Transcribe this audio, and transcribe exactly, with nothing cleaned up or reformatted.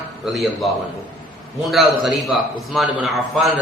ரலியல்லாஹு அன்ஹு. மூன்றாவது கலீஃபா உஸ்மான் இப்னு அஃபான்.